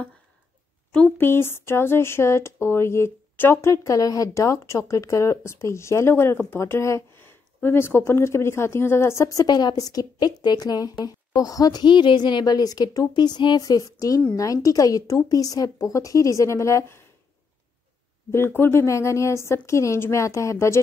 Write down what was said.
To piece trouser shirt और ये chocolate colour है, dark chocolate colour, उस पर येलो कलर का बॉर्डर है। अभी मैं इसको ओपन करके भी दिखाती हूँ। सबसे पहले आप इसकी पिक देख लें। बहुत ही रीजनेबल इसके टू पीस हैं। 1590 का ये टू पीस है, बहुत ही रीजनेबल है, बिल्कुल भी महंगा नहीं है, सबकी रेंज में आता है, बजट।